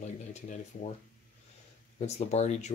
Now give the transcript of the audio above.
Like 1994. Vince Lombardi,